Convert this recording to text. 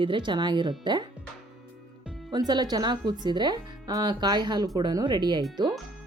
ಚೆನ್ನಾಗಿರುತ್ತೆ. ಒಂದು ಸಲ ಚೆನ್ನಾಗಿ ಕುದಿಸಿದ್ರೆ ಕಾಯಿ ಹಾಲು ಕೂಡ ರೆಡಿ ಆಯಿತು.